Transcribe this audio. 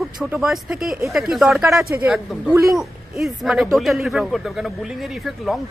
খুব ছোট বয়স থেকে এটা কি দরকার আছে যে বুলিং is মানে টোটালি প্রিভেন্ট করতে হবে, কেন বুলিং এর ইফেক্ট লং।